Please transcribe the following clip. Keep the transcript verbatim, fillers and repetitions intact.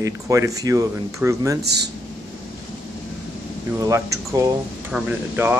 Made quite a few of improvements. New electrical, permanent dock.